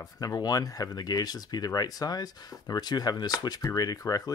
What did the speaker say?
Number one, having the gauges be the right size. Number two, having the switch be rated correctly.